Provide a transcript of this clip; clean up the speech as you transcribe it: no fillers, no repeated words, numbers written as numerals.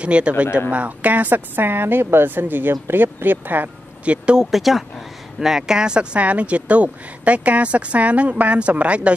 គ្នាទៅវិញទៅមក។ ការសិក្សានេះ បើសិនជាយើងប្រៀបថាជាទូកទៅចុះណា ការសិក្សានឹងជាទូក តែការសិក្សានឹងបានសម្រេចដោយ